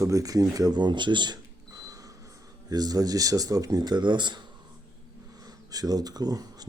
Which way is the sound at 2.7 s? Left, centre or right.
Right.